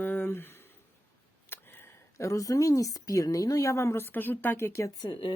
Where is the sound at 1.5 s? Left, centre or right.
Left.